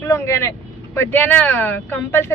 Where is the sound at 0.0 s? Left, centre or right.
Centre.